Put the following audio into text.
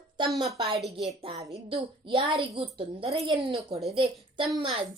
ತಮ್ಮ ಪಾಡಿಗೆ ತಾವಿದ್ದು ಯಾರಿಗೂ ತೊಂದರೆಯನ್ನು ಕೊಡದೆ ತಮ್ಮ.